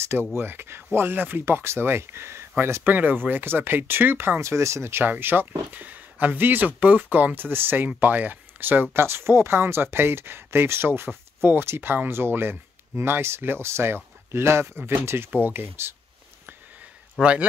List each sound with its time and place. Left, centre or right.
0.3 s speech: right
17.2 s speech: centre